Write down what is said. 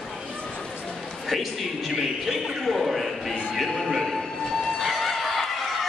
Hastings, you may take the floor and begin when ready.